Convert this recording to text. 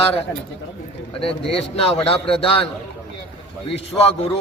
અને દેશના વડાપ્રધાન વિશ્વગુરુ.